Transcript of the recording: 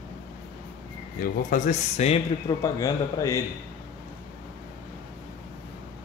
Eu vou fazer sempre propaganda para ele.